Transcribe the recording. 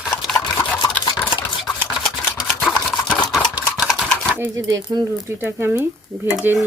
এই যে দেখুন রুটিটাকে আমি ভেজে।